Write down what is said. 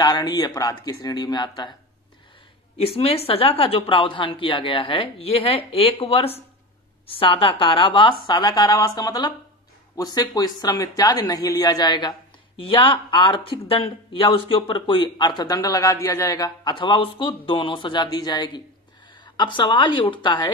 विचारणीय अपराध की श्रेणी में आता है। इसमें सजा का जो प्रावधान किया गया है ये है 1 वर्ष सादा कारावास। सादा कारावास का मतलब उससे कोई श्रम इत्यादि नहीं लिया जाएगा, या आर्थिक दंड या उसके ऊपर कोई अर्थदंड लगा दिया जाएगा, अथवा उसको दोनों सजा दी जाएगी। अब सवाल ये उठता है।